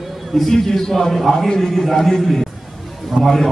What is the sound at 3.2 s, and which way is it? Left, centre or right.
Speech, centre.